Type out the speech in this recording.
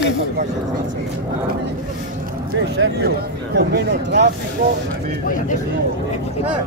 Sì, sempre con meno traffico.